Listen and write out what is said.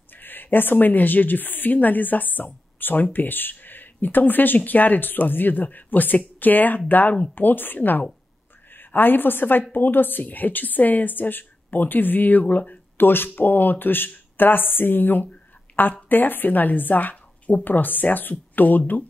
Essa é uma energia de finalização, Sol em Peixes. Então veja em que área de sua vida você quer dar um ponto final. Aí você vai pondo assim, reticências, ponto e vírgula, dois pontos, tracinho, até finalizar o processo todo.